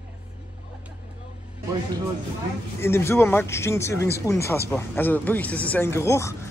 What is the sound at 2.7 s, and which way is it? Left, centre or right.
Speech, centre.